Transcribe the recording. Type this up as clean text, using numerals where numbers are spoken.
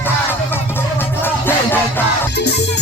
जय जयकार.